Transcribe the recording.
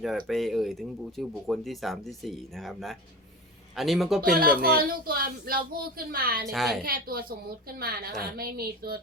จะไปเอ่ยถึงชื่อบุคคลที่สามที่สี่นะครับนะ อันนี้มันก็เป็นแบบนี้ ตัวละครทุกตัวเราพูดขึ้นมาเนี่ย ใช่ เป็นแค่ตัวสมมุติขึ้นมานะคะ ใช่ ไม่มีตัว